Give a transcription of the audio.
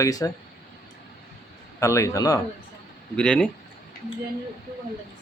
লাগিছে? ভাল লাগিছে ন? বিৰিয়ানী? বিৰিয়ানীটো ভাল লাগিছে।